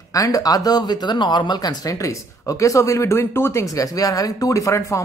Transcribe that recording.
and other with the normal constraint trees. Okay, so we'll be doing two things, guys. We are having two different forms.